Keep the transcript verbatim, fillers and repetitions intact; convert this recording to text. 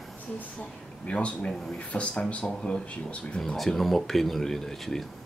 Inside. Because when we first time saw her, she was with a collar. Mm, see, no more pain already actually.